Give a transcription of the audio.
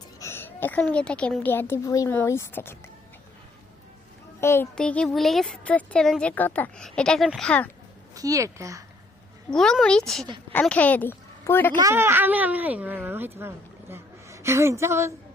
এখন গিয়ে তাকে আমি দিয়া দিব ওই মরিচটা খেতে। এই, তুই কি ভুলে গেছিস তোর চ্যালেঞ্জের কথা? এটা এখন খা। কি এটা? গুঁড়ো মরিচ। আমি খাইয়ে দিই পুরোটা। না না, আমি খাই না, আমি খাইতে পারবো না। আমি যাবো।